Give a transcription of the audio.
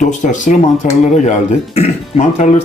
Dostlar, sıra mantarlara geldi. Mantarları